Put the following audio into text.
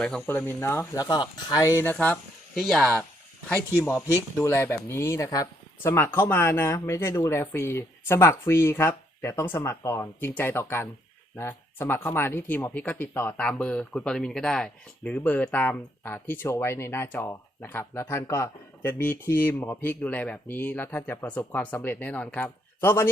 ของปรมินทร์เนาะแล้วก็ใครนะครับที่อยากให้ทีมหมอพริกดูแลแบบนี้นะครับ สมัครเข้ามานะ ไม่ใช่ดูแลฟรี สมัครฟรีครับ แต่ต้องสมัครก่อนจริงใจต่อกันนะสมัครเข้ามาที่ทีมหมอพริกก็ติดต่อตามเบอร์คุณปรมินทร์ก็ได้ หรือเบอร์ตามที่โชว์ไว้ในหน้าจอนะครับ แล้วท่านก็จะมีทีมหมอพริกดูแลแบบนี้ แล้วท่านจะประสบความสำเร็จแน่นอนครับสำหรับวันนี้